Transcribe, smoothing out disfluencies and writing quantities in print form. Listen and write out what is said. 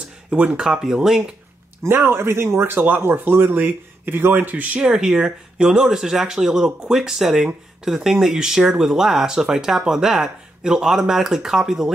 It wouldn't copy a link. Now everything works a lot more fluidly. If you go into share here, you'll notice there's actually a little quick setting to the thing that you shared with last. So if I tap on that, it'll automatically copy the link.